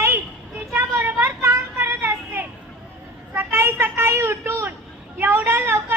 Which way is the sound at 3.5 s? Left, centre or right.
Right.